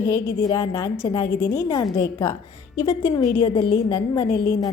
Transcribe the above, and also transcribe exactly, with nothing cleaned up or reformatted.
ಹೇಗಿದ್ದೀರಾ? ನಾನು ಚೆನ್ನಾಗಿದ್ದೀನಿ. ನಾನು ರೇಖಾ. ಇವತ್ತಿನ ವಿಡಿಯೋದಲ್ಲಿ ನನ್ನ ಮನೆಯಲ್ಲಿ ನಾನು.